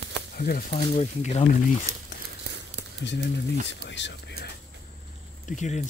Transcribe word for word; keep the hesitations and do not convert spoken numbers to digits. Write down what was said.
I gotta find where I can get underneath. There's an underneath place up here to get in.